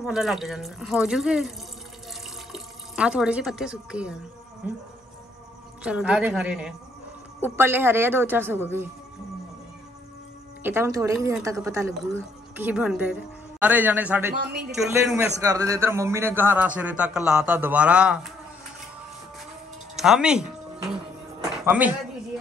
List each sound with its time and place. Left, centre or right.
0.0 s a man's voice: centre
2.5 s speech: centre
5.9 s a man's voice: centre
10.6 s a woman's voice: centre
14.3 s a woman's voice: right
14.9 s a man's voice: centre
20.0 s a man's voice: centre
21.6 s a man's voice: centre